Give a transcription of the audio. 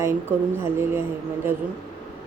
Line करून झालेली आहे, म्हणजे अजून.